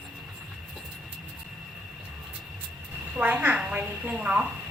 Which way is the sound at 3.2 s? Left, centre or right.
Right.